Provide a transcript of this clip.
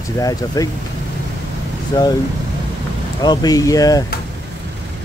Out, I think. So I'll be.